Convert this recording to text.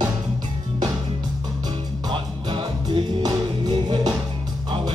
On that day, I went.